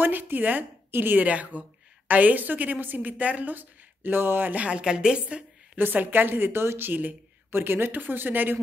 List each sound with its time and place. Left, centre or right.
0.0 s a woman's voice: right
1.2 s a woman's voice: right
4.6 s a woman's voice: centre
5.8 s a woman's voice: right
6.9 s a woman's voice: right
7.5 s a woman's voice: right